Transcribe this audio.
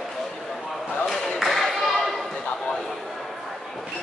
係咯，你打波。